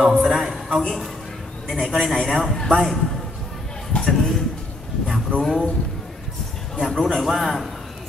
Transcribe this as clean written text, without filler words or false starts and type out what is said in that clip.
หลอกซะได้ เอางี้ ไหนๆก็ไหนๆแล้วใบ ฉัน อยากรู้หน่อยว่า